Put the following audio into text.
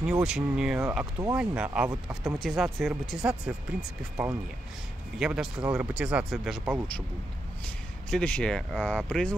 Не очень актуально, а вот автоматизация и роботизация, в принципе, вполне. Я бы даже сказал, роботизация даже получше будет. Следующее.